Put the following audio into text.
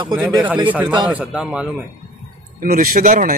नहीं भाई, खाली सलमान और सद्दाम मालूम है। इन्हों रिश्तेदार होना।